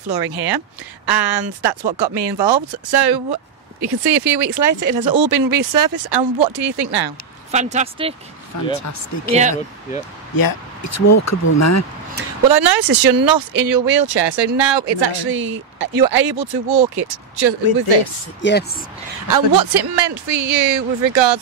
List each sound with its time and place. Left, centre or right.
0.1 s speech: right
4.6 s speech: right
6.5 s speech: right
7.5 s speech: centre
8.8 s speech: left
9.3 s speech: centre
10.3 s speech: left
12.4 s speech: right
18.4 s speech: left
19.2 s speech: right